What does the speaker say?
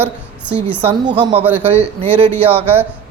CV Shanmugam அவர்கள் நேரடியாக.